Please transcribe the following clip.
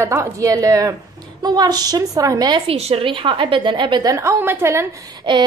هذا ديال نوار الشمس راه ما فيهش الريحة ابدا ابدا. أو مثلا.